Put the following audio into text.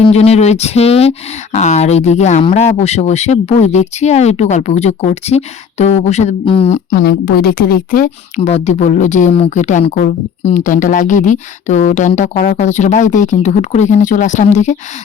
তিনজনে রয়েছে। আর এদিকে আমরা বসে বসে বই দেখছি আর একটু গল্পগুজব করছি। তো বসে মানে বই দেখতে দেখতে বদ্দি বললো যে মুখে ট্যানটা লাগিয়ে দিই। তো ট্যানটা করার কথা ছিল বাড়িতেই, কিন্তু হুট করে এখানে চলে আসলাম দেখে।